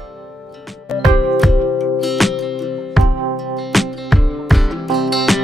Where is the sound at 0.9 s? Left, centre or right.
Centre.